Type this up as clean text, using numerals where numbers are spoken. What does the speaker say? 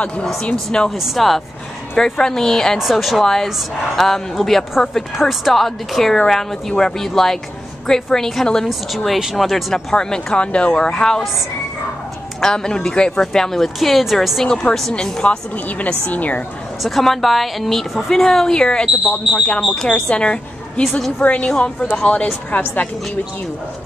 Who seems to know his stuff. Very friendly and socialized. Will be a perfect purse dog to carry around with you wherever you'd like. Great for any kind of living situation, whether it's an apartment, condo, or a house. And would be great for a family with kids or a single person and possibly even a senior. So come on by and meet Fofinho here at the Baldwin Park Animal Care Center. He's looking for a new home for the holidays. Perhaps that can be with you.